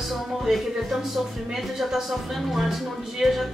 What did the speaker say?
Pessoa morrer, que vê tanto sofrimento, já está sofrendo antes, no dia já.